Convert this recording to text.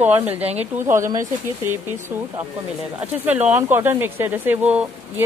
और मिल जाएंगे 2000 में सिर्फ ये 3 पीस सूट आपको मिलेगा। अच्छा, इसमें lawn cotton mix है, जैसे वो ये।